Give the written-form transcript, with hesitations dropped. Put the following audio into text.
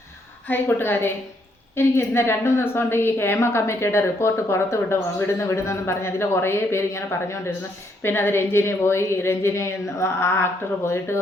Hi കൂട്ടുകാരെ, എനിക്ക് ഇന്ന് 2-3 ദിവസം കൊണ്ട് ഈ ഹേമ കമ്മിറ്റിയുടെ റിപ്പോർട്ട് പുറത്ത് വിടുന്നെന്ന് പറഞ്ഞ് അതിൽ കുറേ പേരിങ്ങനെ പറഞ്ഞുകൊണ്ടിരുന്നു. പിന്നെ അത് രഞ്ജിനി പോയി, രഞ്ജിനി ആ ആക്ടർ പോയിട്ട്.